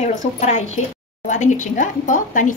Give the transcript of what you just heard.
எவ்வளோ சூப்பராக ஆயிடுச்சு, வதங்கிடுச்சுங்க. இப்போ தண்ணி.